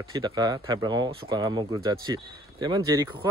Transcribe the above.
Daka type-rango sokangamo giljachi. Deman Jerichoko.